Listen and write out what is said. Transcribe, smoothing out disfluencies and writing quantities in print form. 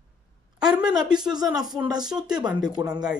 Armée na biso eza na fondation te, bandeko na ngai.